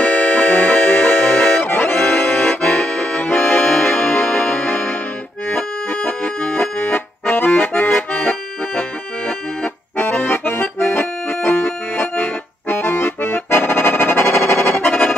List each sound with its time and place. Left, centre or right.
0.0 s accordion: left
4.6 s music: left
6.5 s accordion: left
8.1 s accordion: left
9.9 s accordion: left
12.0 s music: left
12.6 s accordion: left